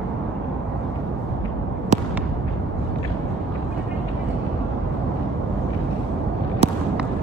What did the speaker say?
(no speech)